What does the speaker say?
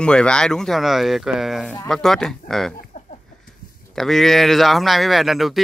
10 vái đúng theo lời bác Tuất ấy. Tại vì giờ hôm nay mới về lần đầu tiên.